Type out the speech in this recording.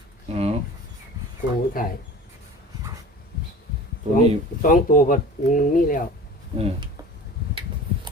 อ๋อ โค้งสุดท้าย ตัวนี้ สองตัวบ่มีแล้ว เออ